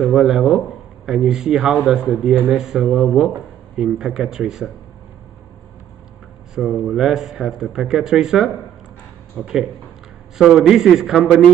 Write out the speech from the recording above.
Server level, and you see how does the DNS server work in PacketTracer. So let's have the packet tracer. Okay, so this is company